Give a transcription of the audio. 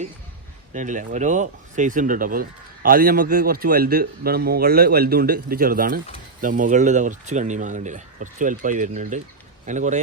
കണ്ടില്ലേ, ഓരോ സൈസ് ഉണ്ട് കേട്ടോ. അപ്പോൾ ആദ്യം നമുക്ക് കുറച്ച് വലുത്, മുകളിൽ വലുതുണ്ട്, ഇത് ചെറുതാണ്. ഇതാ മുകളിൽ ഇതാ കുറച്ച് കണ്ണിമാങ്ങ ഉണ്ടല്ലേ, കുറച്ച് വലുപ്പമായി വരുന്നുണ്ട്. അങ്ങനെ കുറേ.